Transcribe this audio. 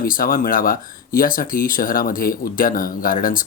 विसावा मिळावा यासाठी शहरामध्ये उद्यानं, गार्डन्स.